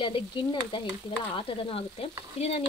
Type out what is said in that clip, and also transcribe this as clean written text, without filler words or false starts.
ಅಂದರೆ ಗಿಣ್ಣು ಅಂತ ಹೇಳ್ತೀವಲ್ಲ, ಆ ಥರನೂ ಆಗುತ್ತೆ. ಇದನ್ನು.